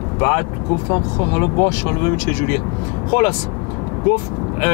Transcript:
بعد گفتم خب حالا باش، حالا ببین چه جوریه. خلاص گفت.